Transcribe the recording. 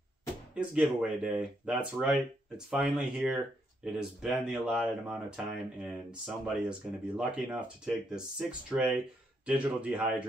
Is giveaway day. That's right. It's finally here. It has been the allotted amount of time, and somebody is going to be lucky enough to take this 6-tray digital dehydrator.